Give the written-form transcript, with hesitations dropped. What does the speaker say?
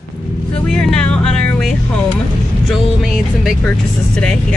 So we are now on our way home. Joel made some big purchases today. He